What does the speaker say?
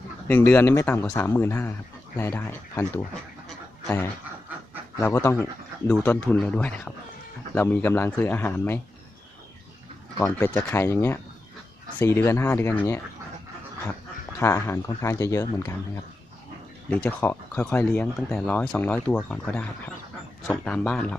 1 เดือนนี่ไม่ต่ำกว่า 35,000ครับรายได้1,000 ตัว แต่ เราก็ต้องดูต้นทุนเราด้วยนะครับ เรามีกำลังซื้ออาหารไหม ก่อนเป็ดจะไข่อย่างเงี้ย4 เดือน 5 เดือนอย่างเงี้ย ครับค่าอาหารค่อนข้างจะเยอะเหมือนกันนะครับ หรือจะค่อยๆเลี้ยงตั้งแต่100-200ตัวก่อนก็ได้ครับ ส่งตามบ้านเรา